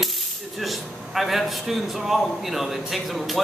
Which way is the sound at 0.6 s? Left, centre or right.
Centre.